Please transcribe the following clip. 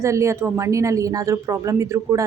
ಅಥವಾ ಮಣ್ಣಿನಲ್ಲಿ ಏನಾದರೂ ಪ್ರಾಬ್ಲಮ್ ಇದ್ದರೂ ಕೂಡ.